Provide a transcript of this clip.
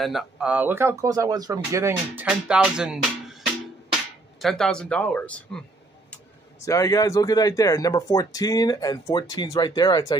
And look how close I was from getting $10,000. So, you guys, look at that there. Number 14, and 14's right there. It's